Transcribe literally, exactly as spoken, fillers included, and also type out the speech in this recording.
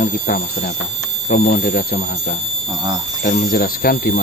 Kita, Mas, ternyata rombongan dari Raja Mahaka Ah, dan menjelaskan di